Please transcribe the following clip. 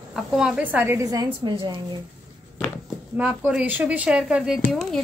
आपको वहाँ पे सारे डिज़ाइंस मिल जाएंगे। मैं आपको रेशो भी शेयर कर देती हूँ। ये।